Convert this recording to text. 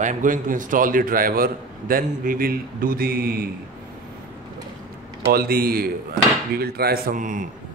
I am going to install the driver, then we will do the all the we will try some.